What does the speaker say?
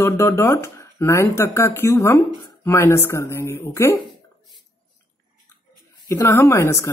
9 तक का क्यूब हम माइनस कर देंगे। ओके, इतना हम माइनस कर।